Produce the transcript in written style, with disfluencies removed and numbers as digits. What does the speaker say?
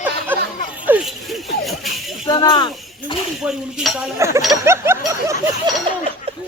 நீ வீட்டுக்கு போய் உனக்கு காலைல.